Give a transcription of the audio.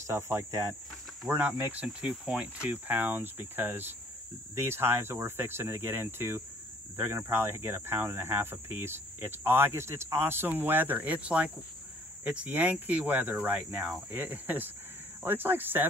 Stuff like that. We're not mixing 2.2 pounds because these hives that we're fixing to get into, they're gonna probably get a pound and a half a piece. It's August, it's awesome weather. It's Yankee weather right now. It is, well, it's like